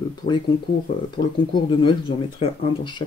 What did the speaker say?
Pour les concours, pour le concours de Noël, je vous en mettrai un dans chaque.